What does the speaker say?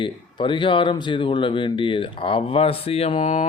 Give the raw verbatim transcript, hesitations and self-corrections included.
பரிகாரம் செய்து கொள்ள வேண்டிய அவசியமான.